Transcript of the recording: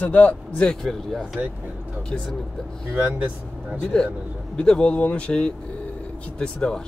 Da zevk verir ya. Zevk verir tabii. Kesinlikle. Güvendesin her şeyden önce. Bir de Volvo'nun şeyi kitlesi de var.